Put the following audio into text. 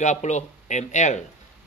30 ml.